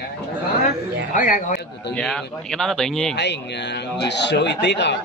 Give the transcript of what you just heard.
Hỏi ra rồi. Dạ, cái đó là tự nhiên. Thấy gì số y tiết không?